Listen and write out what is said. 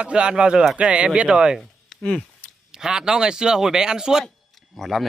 Chưa ăn bao giờ à? Cái này em biết rồi. Ừ. Hạt nó ngày xưa hồi bé ăn suốt. Ngon lắm.